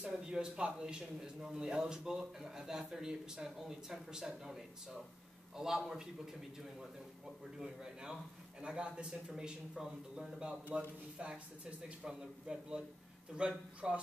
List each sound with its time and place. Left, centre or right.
0.0 s a man's voice: centre
7.5 s a man's voice: centre
12.0 s a man's voice: centre